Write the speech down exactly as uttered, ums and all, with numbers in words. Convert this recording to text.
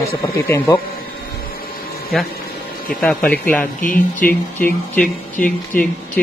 Seperti tembok ya. Kita balik lagi, cik cik cik cik cik cik.